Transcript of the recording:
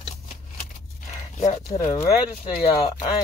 Got to the register, y'all. I